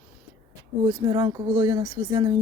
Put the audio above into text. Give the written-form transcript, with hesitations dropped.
О 8 ранку Володя нас везе на.